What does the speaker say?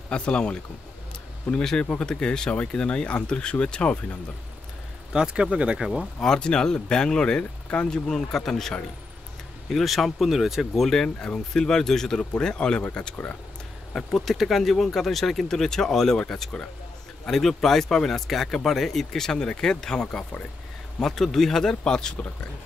আসসালামু আলাইকুম। পূর্ণিমা শাড়ির পক্ষ থেকে সবাইকে জানাই আন্তরিক শুভেচ্ছা ও অভিনন্দন। তো আজকে আপনাকে দেখাবো অরিজিনাল ব্যাঙ্গালোরের কাঞ্জিপুরম কাতান শাড়ি। এগুলো সম্পূর্ণ রয়েছে গোল্ডেন এবং সিলভার জরি সুতার উপরে অল ওভার কাজ করা। আর প্রত্যেকটা কাঞ্জিপুরম কাতান শাড়ি কিন্তু রয়েছে অল ওভার কাজ করা। আর এগুলো প্রাইস পাবেন আজকে একেবারে ঈদকে সামনে রেখে ধামাকা অফারে মাত্র 2500 টাকায়।